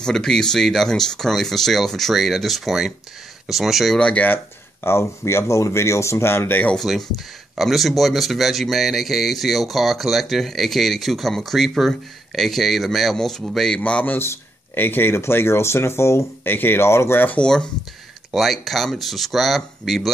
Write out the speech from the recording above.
For the PC, nothing's currently for sale or for trade at this point. Just want to show you what I got. I'll be uploading the video sometime today, hopefully. I'm just your boy, Mr. Veggie Man, aka ATL Card Collector, aka the Cucumber Creeper, aka the man of multiple baby mamas, aka the Playgirl Centerfold, aka the Autograph Whore. Like, comment, subscribe, be blessed.